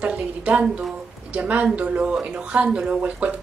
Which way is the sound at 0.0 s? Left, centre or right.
Right.